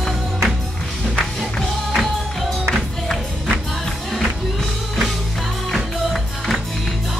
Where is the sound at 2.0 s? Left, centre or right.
Centre.